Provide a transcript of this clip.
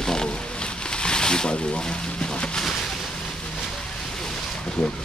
百无，900无啊。啊，